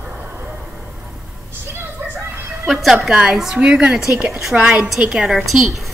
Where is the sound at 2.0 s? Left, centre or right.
Right.